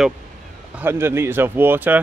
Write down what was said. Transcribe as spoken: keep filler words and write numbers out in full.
Up a hundred litres of water.